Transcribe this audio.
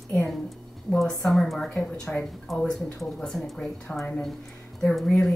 In, well, a summer market, which I'd always been told wasn't a great time, and they're really